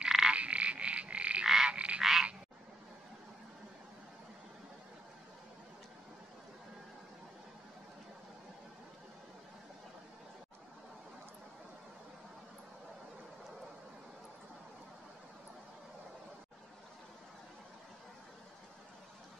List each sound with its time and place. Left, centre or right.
0.0 s frog: centre
0.3 s frog: right
1.4 s frog: centre
1.7 s frog: right
2.0 s frog: centre